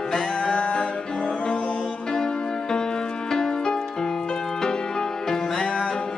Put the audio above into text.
Mad world. Mad.